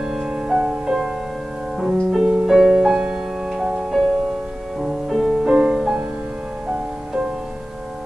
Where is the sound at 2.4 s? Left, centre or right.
Centre.